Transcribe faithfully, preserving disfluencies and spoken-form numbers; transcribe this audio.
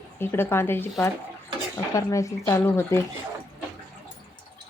इकडं कांद्याची पात करण्याची चालू होते.